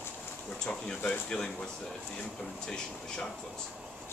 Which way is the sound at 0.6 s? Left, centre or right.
Centre.